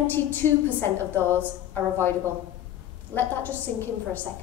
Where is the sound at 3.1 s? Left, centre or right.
Left.